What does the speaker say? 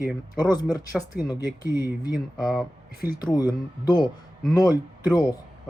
Розмір частинок, який він фільтрує, до 0,3.